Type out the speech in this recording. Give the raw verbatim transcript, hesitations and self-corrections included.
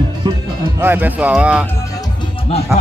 Olha, pessoal, a, a